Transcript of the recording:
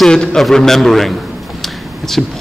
Of remembering. It's important.